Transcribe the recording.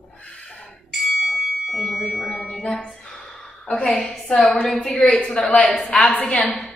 I need to read what we're gonna do next. Okay, so we're doing figure eights with our legs. Abs again.